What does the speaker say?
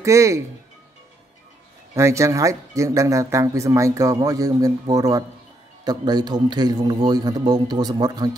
គេហើយអញ្ចឹងហើយយើងដឹងថាតាំងពីសម័យអង្គរមកយើងមានពលរដ្ឋទឹកដីធំធេងល្វឹងល្វើយខាងត្បូងទួលសមុទ្រខាង។